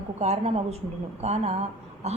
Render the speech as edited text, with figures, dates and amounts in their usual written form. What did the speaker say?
కారణమగుచుండును. కాన.